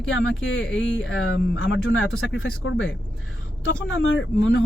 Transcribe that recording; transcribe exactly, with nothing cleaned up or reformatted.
কি আমাকে এই আম, আমার জন্য এত স্যাক্রিফাইস করবে? তখন আমার মনে।